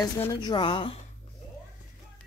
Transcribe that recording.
It's gonna draw.